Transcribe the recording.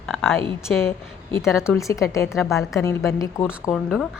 ಈಚೆ ಈ ಥರ ತುಳಸಿ ಕಟ್ಟೆ ಹತ್ರ ಬಾಲ್ಕನಿಲಿ ಬಂದು ಕೂರಿಸ್ಕೊಂಡು.